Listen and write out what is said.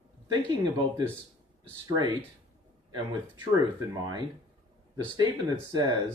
Thinking about this straight and with truth in mind, the statement that says